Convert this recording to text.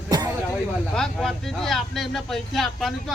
પણ કોંતીજી, આપણે એમને પૈસા આપવાની તો.